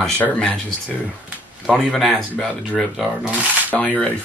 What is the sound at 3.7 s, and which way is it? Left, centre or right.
Speech, centre.